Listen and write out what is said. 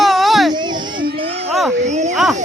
ย เอา เอา